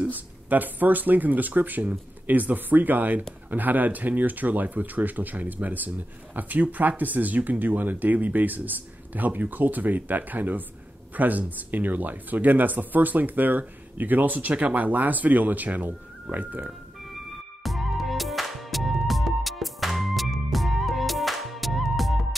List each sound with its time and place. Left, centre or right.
0.0 s speech: right
17.6 s music: centre